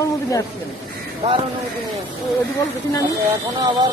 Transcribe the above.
অনুমতি নিয়ে আসছেন? কার অনুমতি নিয়ে? এটি বলতেছি না আমি। এখন আবার।